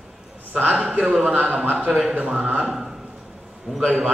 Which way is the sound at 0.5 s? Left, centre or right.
Right.